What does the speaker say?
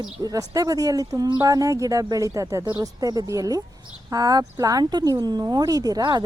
ರಸ್ತೆ ಬದಿಯಲ್ಲಿ ತುಂಬಾ ಗಿಡ ಬೆಳೀತತೆ ಅದು ರಸ್ತೆ ಬದಿಯಲ್ಲಿ. ಆ ಪ್ಲಾಂಟು ನೀವು ನೋಡಿದ್ದೀರಾ ಅದು.